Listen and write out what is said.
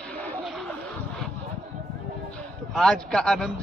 तो आज का आनंद।